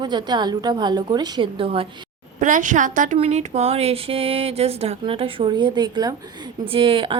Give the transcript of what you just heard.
যাতে আলুটা ভালো করে সেদ্ধ হয়। প্রায় 7-8 মিনিট পর এসে জাস্ট ঢাকনাটা সরিয়ে দেখলাম যে।